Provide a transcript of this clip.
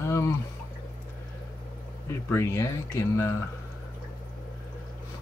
Here's Brainiac, and